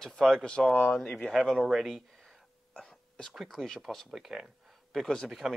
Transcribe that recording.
To focus on, if you haven't already, as quickly as you possibly can, because they're becoming